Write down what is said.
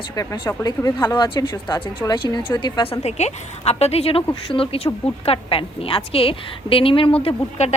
আশা করি আপনারা সকলেই খুবই ভালো আছেন, সুস্থ আছেন। চলে আসি নিউ চৈতি ফ্যাশন থেকে আপনাদের জন্য খুব সুন্দর কিছু বুটকাট প্যান্ট নিয়ে। আজকে ডেনিমের মধ্যে বুটকাট।